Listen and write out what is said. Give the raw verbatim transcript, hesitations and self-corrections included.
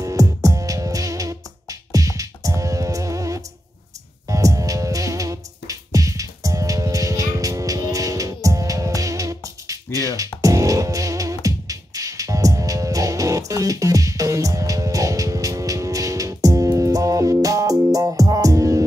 They can't hear you, Daddy. Yeah.